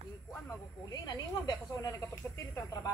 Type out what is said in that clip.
Kuan magukuli naniwang ba ko sa una nagkapagpatirit ang trabaho.